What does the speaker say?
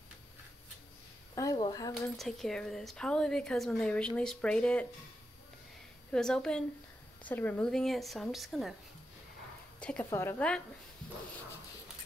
I will have them take care of this. Probably because when they originally sprayed it, it was open instead of removing it. So I'm just gonna take a photo of that.